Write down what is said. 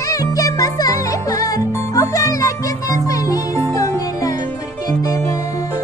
Que vas a alejar, ojalá que seas feliz con el amor que te da.